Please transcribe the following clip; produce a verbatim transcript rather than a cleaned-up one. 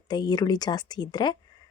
ಈರುಳ್ಳಿ ಜಾಸ್ತಿ ಇದ್ದರೆ.